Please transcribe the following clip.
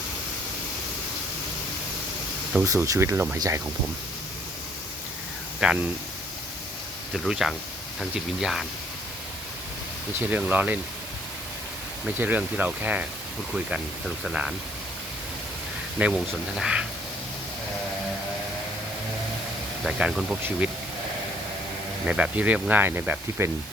ลงสู่ชีวิตและลมหายใจของผม การ จะรู้จักทางจิตวิญญาณ ไม่ใช่เรื่องล้อเล่น ไม่ใช่เรื่องที่เราแค่พูดคุยกันสนุกสนาน ในวงสนทนา แต่การค้นพบชีวิต ในแบบที่เรียบง่ายในแบบที่เป็น